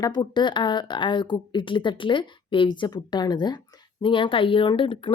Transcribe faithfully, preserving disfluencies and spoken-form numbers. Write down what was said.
പുട്ട് ഇഡ്ഡലി തട്ടിൽ വേവിച്ച പുട്ടാണിത്. ഇത് ഞാൻ കൈ കൊണ്ട് എടുക്കണ.